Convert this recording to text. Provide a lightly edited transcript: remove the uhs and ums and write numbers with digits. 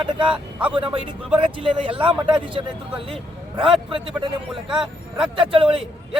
ಕರ್ನಾಟಕ ಹಾಗೂ ನಮ್ಮ ಇಡೀ ಗುಲ್ಬರ್ಗ ಜಿಲ್ಲೆಯ ಎಲ್ಲಾ ಮಠಾಧೀಶರ ನೇತೃತ್ವದಲ್ಲಿ ಬೃಹತ್ ಪ್ರತಿಭಟನೆ ಮೂಲಕ ರಕ್ತ ಚಳವಳಿ.